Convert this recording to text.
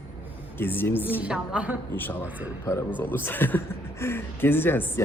Gezeceğimiz için. İnşallah. İnşallah tabii paramız olursa. Gezeceğiz.